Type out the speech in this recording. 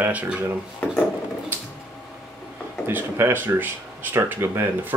Capacitors in them. These capacitors start to go bad, and the